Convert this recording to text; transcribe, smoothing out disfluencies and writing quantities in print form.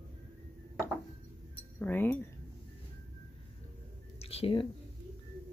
Right? Cute.